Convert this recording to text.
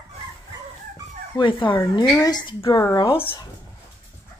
With our newest girls.